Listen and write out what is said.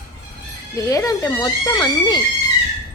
లేదంటే మొత్తం అన్నీ.